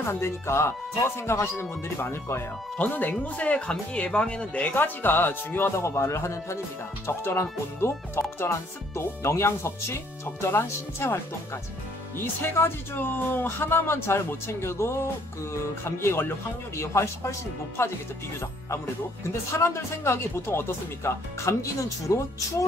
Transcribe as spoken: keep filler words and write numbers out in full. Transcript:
안 되니까 더 생각하시는 분들이 많을 거예요. 저는 앵무새의 감기 예방에는 네 가지가 중요하다고 말을 하는 편입니다. 적절한 온도, 적절한 습도, 영양 섭취, 적절한 신체 활동까지. 이 세 가지 중 하나만 잘 못 챙겨도 그 감기에 걸릴 확률이 훨씬, 훨씬 높아지겠죠, 비교적 아무래도. 근데 사람들 생각이 보통 어떻습니까? 감기는 주로 추울